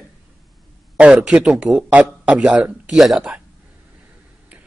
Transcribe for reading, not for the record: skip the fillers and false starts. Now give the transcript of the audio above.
और खेतों को आबियारा किया जाता है।